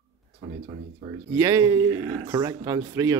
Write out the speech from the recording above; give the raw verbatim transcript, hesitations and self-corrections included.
twenty twenty-three. Yay! Yes. Correct on three.